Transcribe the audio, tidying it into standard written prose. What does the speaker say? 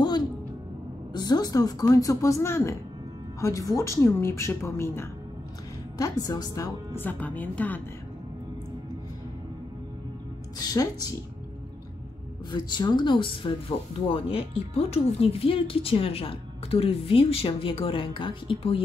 Dłoń został w końcu poznany, choć włócznię mi przypomina. Tak został zapamiętany. Trzeci wyciągnął swe dłonie i poczuł w nich wielki ciężar, który wił się w jego rękach i po